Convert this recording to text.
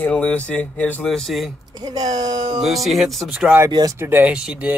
And Lucy. Here's Lucy. Hello. Lucy hit subscribe yesterday. She did.